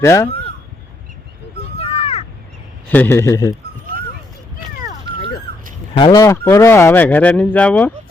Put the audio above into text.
હાલો પોરો, હવે ઘરે નહીં જાવો.